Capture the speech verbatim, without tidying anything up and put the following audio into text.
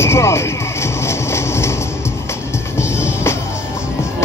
Strike.